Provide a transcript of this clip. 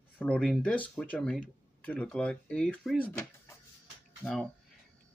Floating disc, which I made to look like a frisbee. Now,